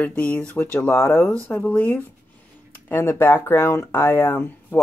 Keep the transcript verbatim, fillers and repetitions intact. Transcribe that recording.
These with gelatos, I believe. And the background, I um,